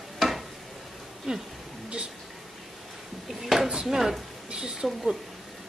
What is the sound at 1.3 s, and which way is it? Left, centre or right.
Speech, centre.